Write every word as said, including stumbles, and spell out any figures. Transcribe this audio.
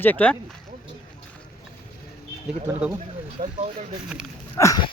যে একটু, হ্যাঁ, দেখি একটুখানি কাকু।